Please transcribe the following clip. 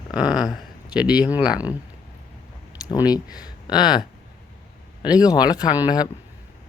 เจดีย์ข้างหลัง ตรงนี้ อันนี้คือหอระฆังนะครับ